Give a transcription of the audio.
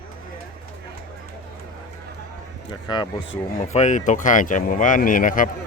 ราคาบ่สูง บั้งไฟตกค้างจากมื้อวานนี้นะครับ